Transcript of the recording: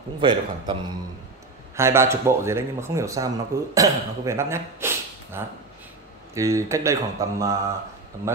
Cũng về được khoảng tầm 20-30 bộ gì đấy, nhưng mà không hiểu sao mà nó cứ về lắt nhắt. Đó. Thì cách đây khoảng tầm mấy.